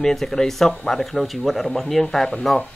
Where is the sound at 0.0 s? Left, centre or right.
Centre.